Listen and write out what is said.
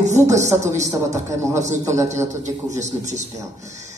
Vůbec tato výstava také mohla vzniknout, já ti za to děkuju, že jsi mi přispěl.